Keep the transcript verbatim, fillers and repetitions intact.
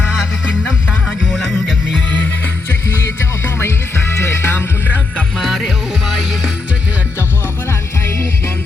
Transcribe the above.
ไปกินน้ำตาอยู่หลังอย่างนี้ ช่วยทีเจ้าพ่อไม่สักช่วยตามคนรักกลับมาเร็วไวช่วยเถิดเจ้าพ่อพระลานชัยลูกนอน